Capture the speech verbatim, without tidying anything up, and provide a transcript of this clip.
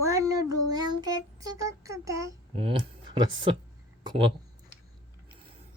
좋아하는 동영상 찍어도 돼. 응, 알았어. 고마워.